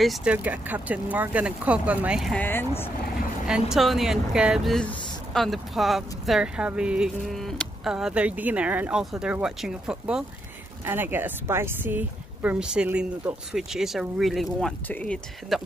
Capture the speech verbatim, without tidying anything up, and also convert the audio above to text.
I still got Captain Morgan and Coke on my hands, and Tony and Kebs is on the pub. They're having uh, their dinner and also they're watching football. And I get a spicy vermicelli noodles, which is I really want to eat. Don't